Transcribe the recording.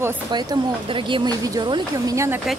Поэтому, дорогие мои видеоролики, у меня на 5